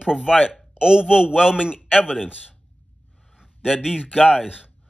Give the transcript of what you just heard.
Provide overwhelming evidence that these guys